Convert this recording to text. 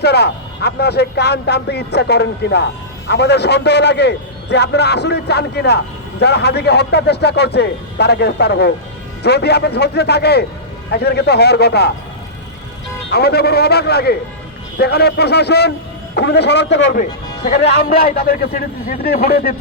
আপনারা সেই কান টানতে ইচ্ছা করেন কিনা? আমাদের সন্দেহ লাগে যে আপনারা আসলে চান কিনা যারা হাদিকে হত্যার চেষ্টা করছে তারা গ্রেফতার হোক। যদি আপনার সহ্য থাকে একজনকে তো হওয়ার কথা। আমাদের বড় অবাক লাগে, যেখানে প্রশাসন খুনিদের শনাক্ত করবে সেখানে আমরাই তাদেরকে সিঁড়ি ফুটে দিচ্ছি।